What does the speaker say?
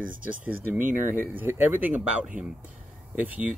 Just his demeanor, everything about him. If you